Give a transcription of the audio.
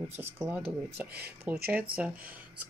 Складываются. Получается.